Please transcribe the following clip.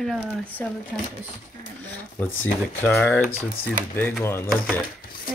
Silver Tempest. Let's see the cards. Let's see the big one. Look at.